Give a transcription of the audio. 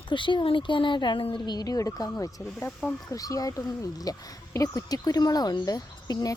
കൃഷി കാണിക്കാനായിട്ടാണ് ഇന്നൊരു വീഡിയോ എടുക്കാമെന്ന് വെച്ചത്. ഇവിടെ അപ്പം കൃഷിയായിട്ടൊന്നും ഇല്ല. പിന്നെ കുറ്റിക്കുരുമുളകുണ്ട്, പിന്നെ